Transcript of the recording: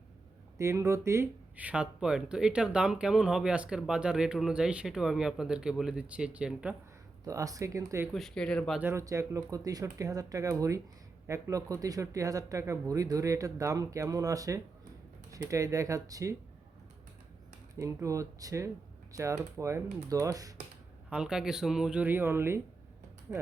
3 রতি 7 পয়েন্ট। তো এটার দাম কেমন হবে আজকের বাজার রেট অনুযায়ী সেটাও আমি আপনাদেরকে বলে দিচ্ছি এই চেনটা। তো আজকে কিন্তু 21 ক্যারেটের বাজার হচ্ছে 1,63,000 টাকা ভরি। 1,63,000 টাকা ভরি ধরে এটার দাম কেমন আসে সেটাই দেখাচ্ছি। ইন্টু হচ্ছে 4.10, হালকা কিছু মজুরি অনলি।